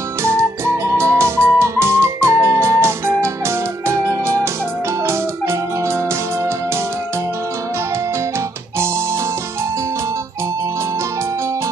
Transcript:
(no speech)